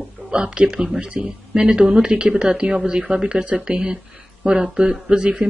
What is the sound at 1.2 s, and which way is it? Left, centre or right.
Speech, right.